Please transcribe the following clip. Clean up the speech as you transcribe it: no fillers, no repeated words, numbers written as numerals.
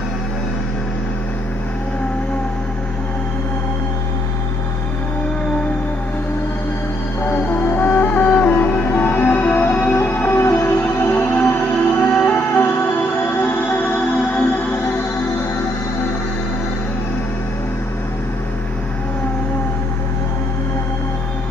(no speech)